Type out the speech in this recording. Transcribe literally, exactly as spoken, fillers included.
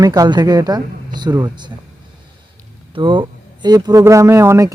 কাল থেকে এটা শুরু হচ্ছে। তো এই প্রোগ্রামে অনেক।